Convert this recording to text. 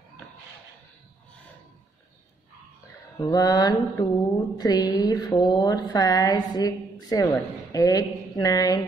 1 2 3 4 5 6 7 8 9.